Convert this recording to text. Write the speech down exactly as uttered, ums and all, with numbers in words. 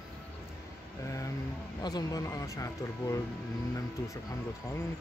Azonban a sátorból nem túl sok hangot hallunk.